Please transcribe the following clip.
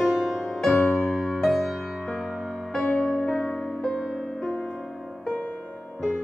(no speech)